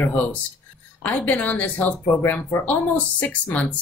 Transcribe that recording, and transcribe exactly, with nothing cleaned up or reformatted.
Host. I've been on this health program for almost six months.